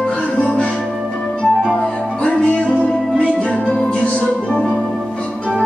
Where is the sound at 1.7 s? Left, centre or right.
Left.